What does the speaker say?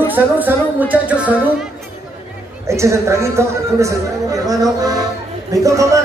Salud, salud, muchachos, salud. Échese el traguito, túnese el trago, mi hermano. Mi compa.